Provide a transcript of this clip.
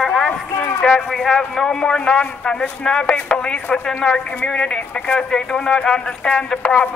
Asking that we have no more non-Anishinaabe police within our communities because they do not understand the problem.